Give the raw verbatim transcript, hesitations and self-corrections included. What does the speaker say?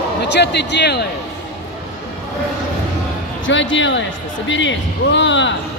Ну что ты делаешь? Что делаешь ты? Соберись. О!